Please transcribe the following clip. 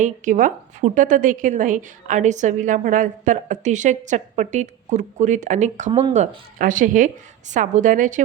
किंवा फुटत देखील नाही आणि चवीला म्हणाल तर अतिशय चटपटीत, कुरकुरीत आणि खमंग असे हे साबुदाण्याचे.